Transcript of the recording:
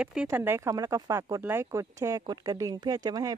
FC ท่านใดเข้ามาแล้วก็ฝากกดไลค์กดแชร์กดกระดิ่งเพื่อจะไม่ให้